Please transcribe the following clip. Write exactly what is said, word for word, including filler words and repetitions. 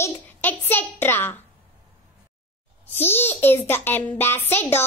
et cetera. He is the ambassador.